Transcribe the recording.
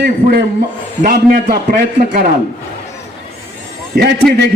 पुढे दाबण्याचा प्रयत्न कराल, याची देखील.